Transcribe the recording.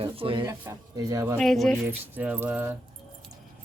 এই যে আবার এই যে। কড়ি এসছে আবার।